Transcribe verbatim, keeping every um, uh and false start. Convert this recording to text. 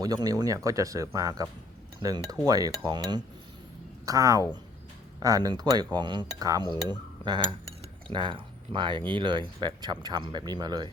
ยกนิ้วเนี่ยก็จะเสิร์ฟมากับ หนึ่งถ้วยของ ข้าว อ่าหนึ่งถ้วยของขาหมูนะฮะ นะมาอย่างนี้เลยแบบฉ่ำๆแบบนี้มาเลย